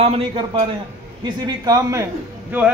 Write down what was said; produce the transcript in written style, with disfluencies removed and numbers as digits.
काम नहीं कर पा रहे हैं, किसी भी काम में जो है।